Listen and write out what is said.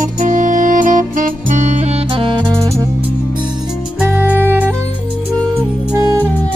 (no speech)